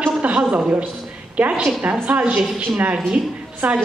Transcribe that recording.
Çok da haz alıyoruz. Gerçekten sadece hekimler değil, sadece